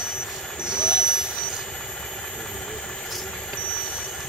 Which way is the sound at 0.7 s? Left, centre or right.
Centre.